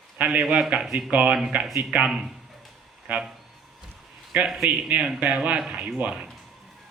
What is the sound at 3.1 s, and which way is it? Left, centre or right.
Speech, right.